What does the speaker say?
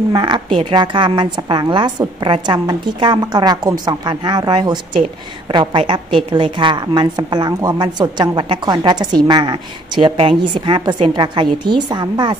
มาอัปเดตราคามันสำปะหลังล่าสุดประจำวันที่ 9 มกราคม 2567 เราไปอัปเดตกันเลยค่ะ มันสำปะหลังหัวมันสดจังหวัดนครราชสีมา เชื้อแป้ง 25% ราคาอยู่ที่ 3 บาท